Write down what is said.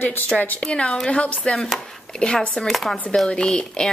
Stretch, you know, it helps them have some responsibility.